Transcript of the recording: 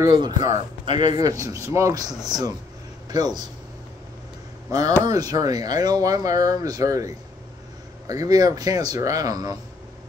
Go to the car. I gotta get some smokes and some pills. My arm is hurting. I know why my arm is hurting. I could be have cancer. I don't know.